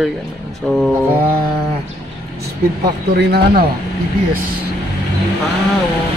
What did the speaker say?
Ganun. So, Naka Speed Factory na ano, TPS. Ah, oo.